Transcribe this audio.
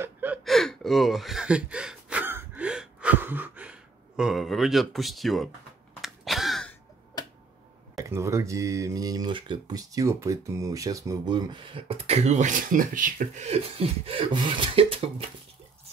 О. О, вроде отпустило. Так, ну вроде меня немножко отпустило, поэтому сейчас мы будем открывать наше... Вот это, блядь.